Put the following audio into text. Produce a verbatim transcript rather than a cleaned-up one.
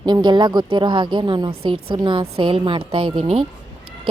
ನಿಮಗೆಲ್ಲ ಗೊತ್ತಿರೋ ಹಾಗೆ ನಾನು ಸೀಡ್ಸನ್ನ ಸೇಲ್ ಮಾಡ್ತಾ ಇದ್ದೀನಿ.